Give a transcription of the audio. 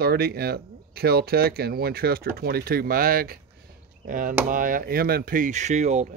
30 Keltec and Winchester 22 mag, and my M&P Shield.